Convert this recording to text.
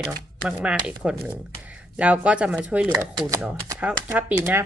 เนาะมาก ๆ อีกคนหนึ่ง แล้วก็จะมาช่วยเหลือคุณเนาะถ้าปีหน้า